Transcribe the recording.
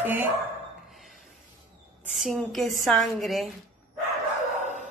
Sin que sangre.